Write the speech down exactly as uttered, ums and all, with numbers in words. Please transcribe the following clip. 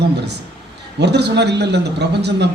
தான் பெருசு. ஒருத்தர் சொன்னார், இல்லை இல்லை, இந்த பிரபஞ்சம் தான்.